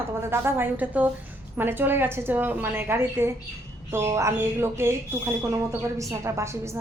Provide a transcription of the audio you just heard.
তোমাদের দাদা ভাই উঠে তো মানে চলে গেছে তো মানে গাড়িতে, তো আমি এগুলোকে একটু খালি কোনো মতো করে বিছানাটা, বাসি বিছানা।